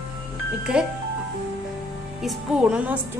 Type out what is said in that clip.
എനിക്ക് ഈ സ്പൂണൊന്ന് ഫസ്റ്റ്.